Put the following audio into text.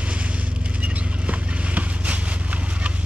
(no speech)